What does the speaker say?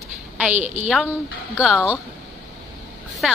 A young girl fell.